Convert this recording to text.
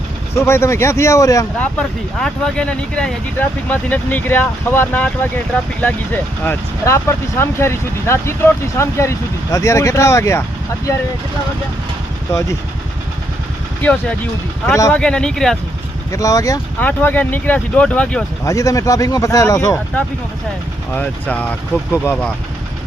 શું ભાઈ, તમે ક્યાંથી આવો રહ્યા? રાપરથી. 8 વાગ્યાના નીકળ્યા, હજી ટ્રાફિકમાંથી નથી નીકળ્યા. સવારના 8 વાગે ટ્રાફિક લાગી છે. રાપરથી સામખિયાળી સુધી, ના, ચિત્રોડથી સામખિયાળી સુધી. અત્યારે કેટલા વાગ્યા? અત્યારે કેટલા વાગ્યા? તો હજી કયો છે હજી સુધી? 8 વાગ્યાના નીકળ્યા છે. કેટલા વાગ્યા? 8 વાગ્યા નીકળ્યા છે, 1:30 વાગ્યો છે. હજી તમે ટ્રાફિકમાં ફસાયેલા છો? ટ્રાફિકમાં ફસાયા. અચ્છા, ખૂબ ખૂબ આભાર.